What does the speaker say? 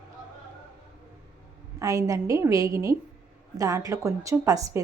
అయిందండి, వేగిని. దాంట్లో కొంచెం పసుపు.